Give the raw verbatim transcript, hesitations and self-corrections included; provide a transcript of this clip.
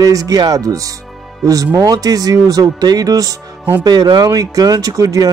Guiados. Os montes e os outeiros romperão em cântico de